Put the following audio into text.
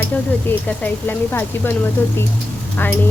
ठेवली होती, एका साईडला मी भाजी बनवत होती आणि.